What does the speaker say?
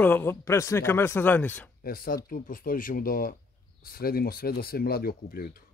Predsednika mesne zajednice. E sad tu prostoriju ćemo da sredimo sve, da se mladi okupljaju tu.